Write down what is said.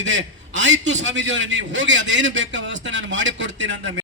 ಇದೆ. ಆಯ್ತು ಸ್ವಾಮೀಜಿಯವರೇ, ನೀವು ಹೋಗಿ ಅದೇನು ಬೇಕಾ ವ್ಯವಸ್ಥೆ ನಾನು ಮಾಡಿಕೊಡ್ತೇನೆ ಅಂತ.